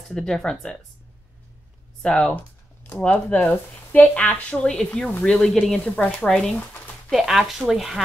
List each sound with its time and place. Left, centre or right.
0.1 s speech: centre
2.0 s speech: centre
5.9 s speech: centre
6.2 s speech: centre
7.1 s a woman's voice: centre